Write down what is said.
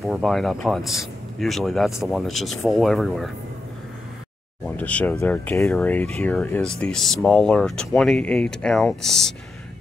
We're buying up Hunt's. Usually that's the one that's just full everywhere. Wanted to show their Gatorade here is the smaller 28-ounce.